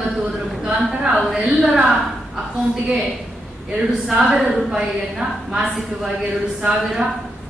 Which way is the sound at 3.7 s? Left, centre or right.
Centre.